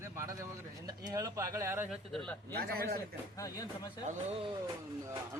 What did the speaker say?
ಮಾಡೋದು ಯಾವಾಗ್ರಿ? ಏ ಹೇಳಪ್ಪ, ಆಗಲೇ ಯಾರೋ ಹೇಳ್ತಿದ್ರಲ್ಲ, ಏನ್ ಸಮಸ್ಯೆ? ಹಾ, ಏನ್ ಸಮಸ್ಯೆ? ಅದು.